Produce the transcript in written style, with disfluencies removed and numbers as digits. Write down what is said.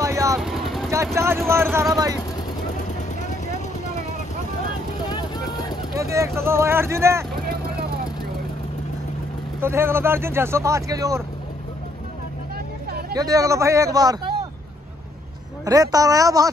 भाई आप चाचा का जुगाड़ सारा भाई। ये देख सको भाई अर्जुन है, तो देख लो भाई अर्जुन 605 के जोर। ये देख लो भाई एक बार, रेता रहा बात।